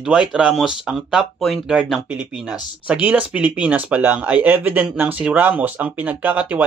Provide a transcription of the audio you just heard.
Dwight Ramos ang top point guard ng Pilipinas. Sa Gilas Pilipinas pa lang ay evident nang si Ramos ang pinagkakatiwalaan.